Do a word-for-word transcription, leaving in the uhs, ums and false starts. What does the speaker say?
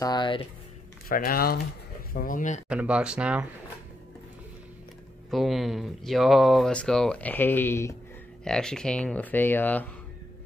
Side for now, for a moment. Open the box now. Boom. Yo, let's go. Hey, it actually came with a uh,